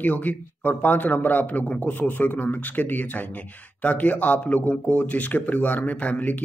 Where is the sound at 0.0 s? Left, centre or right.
Left.